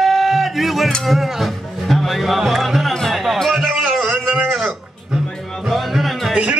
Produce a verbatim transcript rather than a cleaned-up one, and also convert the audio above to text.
Dibi ko.